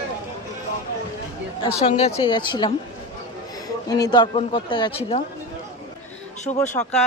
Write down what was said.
এর সঙ্গে আজকে গেছিলাম, ইনি দর্পণ করতে গেছিল। শুভ সকাল।